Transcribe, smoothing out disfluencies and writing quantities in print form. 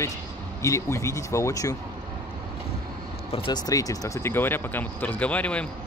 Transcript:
Или увидеть воочию процесс строительства. Кстати говоря, пока мы тут разговариваем,